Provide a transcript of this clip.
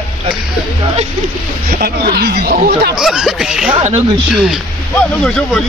I no go use it. I no go show. Why I no go show for this?